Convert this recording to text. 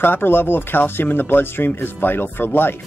Proper level of calcium in the bloodstream is vital for life.